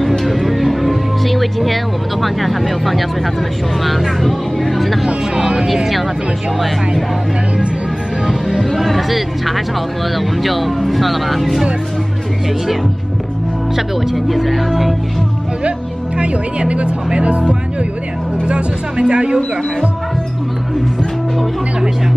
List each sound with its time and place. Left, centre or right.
0.2 s music: centre
2.2 s speech: centre
5.0 s speech: right
8.3 s music: centre
8.8 s speech: centre
14.2 s speech: centre
16.2 s speech: right